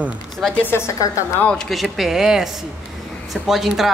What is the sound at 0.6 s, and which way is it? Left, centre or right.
Speech, left.